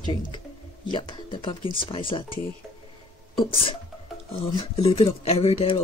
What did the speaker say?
Drink. Yup, the pumpkin spice latte. Oops, a little bit of error there.